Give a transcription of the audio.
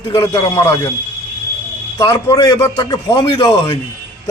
কালে তারা মারা যান। তারপরে এবার তাকে ফর্মই দেওয়া হয়নি।